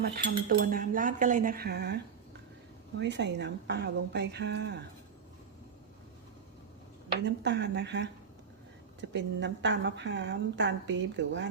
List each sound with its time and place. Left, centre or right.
0.0 s a woman's voice: right
3.0 s a woman's voice: right
7.3 s a woman's voice: right